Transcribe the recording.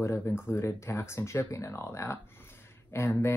Would have included tax and shipping and all that. And then